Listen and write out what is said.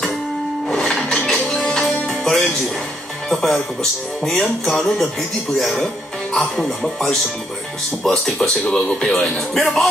कणेलजी, तपाईँहरूको बस्ती नियम कानुन र विधि पुर्याएर आफ्नो नाममा पारिसक्नु भएको छ। बस्ती कसैको भएको पे होइन। मेरो।